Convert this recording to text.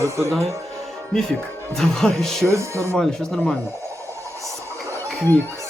Випадає. Міфік. Давай, щось нормальне, щось нормальне. Сквік.